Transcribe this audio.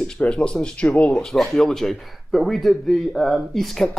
Experience. I'm not saying this is true of all of Oxford archaeology, but we did the East Kent.